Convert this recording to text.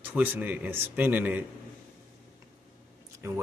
Twisting it and spinning it in